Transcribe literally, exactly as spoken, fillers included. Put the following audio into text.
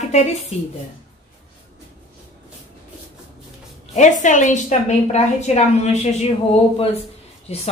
Bactericida. Excelente também para retirar manchas de roupas, de